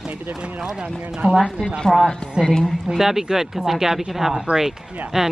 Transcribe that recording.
Maybe they're doing it all down here. Collected trot sitting, please. That'd be good, because then Gabby could have a break. Yeah. And